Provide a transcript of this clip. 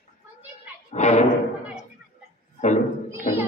म्हणजे प्राचीन Hello. शिल्पकार असे म्हणतात. Hello, hello.